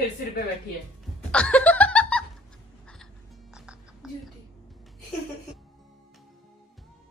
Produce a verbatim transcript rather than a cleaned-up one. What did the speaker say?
फिर सिर पे बैठी है। झूठी।